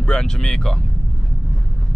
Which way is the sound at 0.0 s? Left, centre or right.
Centre.